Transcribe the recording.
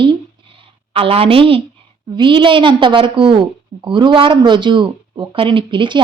అలానే వీలైనంత వరకు గురువారం రోజు ఒకరిని పిలిచి.